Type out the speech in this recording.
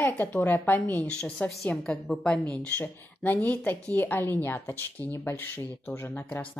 Которая поменьше, совсем как бы поменьше, на ней такие оленяточки небольшие тоже на красном.